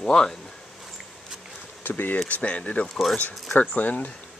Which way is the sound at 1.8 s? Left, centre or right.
Left.